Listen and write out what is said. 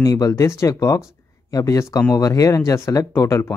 Enable this checkbox, you have to just come over here and just select total point.